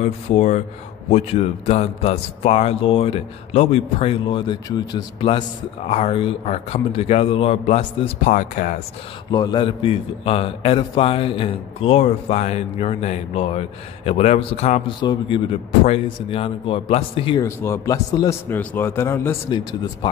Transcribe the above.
For what you have done thus far, Lord. And Lord, we pray, Lord, that you would just bless our coming together, Lord. Bless this podcast. Lord, let it be edifying and glorifying your name, Lord. And whatever's accomplished, Lord, we give you the praise and the honor, Lord. Bless the hearers, Lord. Bless the listeners, Lord, that are listening to this podcast.